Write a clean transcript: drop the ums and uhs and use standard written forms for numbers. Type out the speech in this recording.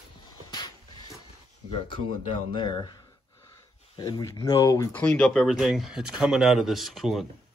We got coolant down there. And we know we've cleaned up everything. It's coming out of this coolant.